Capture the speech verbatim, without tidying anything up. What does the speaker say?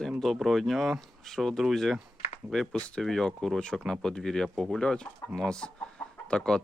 Всім доброго дня, що, друзі, випустив я курочок на подвір'я погулять. У нас така.